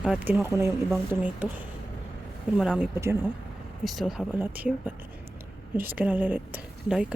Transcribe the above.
At kinuha ko na yung ibang tomato. Pero marami pa dyan, oh. We still have a lot here, but I'm just gonna let it die.